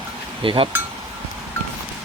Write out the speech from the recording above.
โอเคครับ